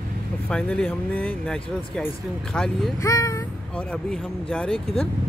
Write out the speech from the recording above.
तो फाइनली हमने नेचुरल्स की आइसक्रीम खा ली है। हाँ। और अभी हम जा रहे हैं किधर?